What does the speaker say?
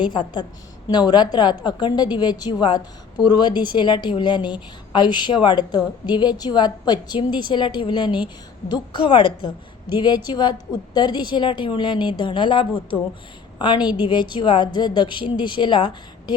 जातात. नवरात्रात अखंड दिव्याची वात पूर्व दिशेला ठेवल्याने आयुष्य वाढतं. दिव्याची वात पश्चिम दिशेला ठेवल्याने दुःख वाढतं. दिव्याची वात उत्तर दिशेला ठेवल्याने धनलाभ होतो आणि दिव्याची वात जर दक्षिण दिशेला.